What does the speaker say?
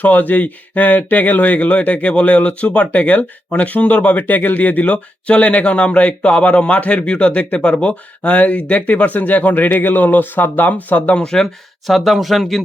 সহজেই ট্যাকেল হয়ে গেল। এটাকে বলে হলো সুপার ট্যাকেল, অনেক সুন্দরভাবে ট্যাকেল দিয়ে দিল। চলেন এখন আমরা একটু আবারও মাঠের ভিউটা দেখতে পারবো। দেখতেই পারছেন যে এখন রেডে গেল হলো সাদ্দাম হোসেন। সাদ্দাম হোসেন কিন্তু।